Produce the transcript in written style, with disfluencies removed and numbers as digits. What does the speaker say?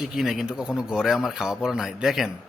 কিনে, কিন্তু কখনো ঘরে আমার খাওয়া পড়া নাই। দেখেন।